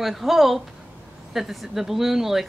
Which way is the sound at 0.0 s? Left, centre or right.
Centre.